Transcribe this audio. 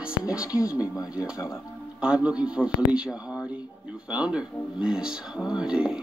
Excuse me, my dear fellow. I'm looking for Felicia Hardy. You found her. Miss Hardy.